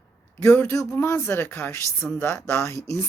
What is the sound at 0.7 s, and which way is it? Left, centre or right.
Speech, left.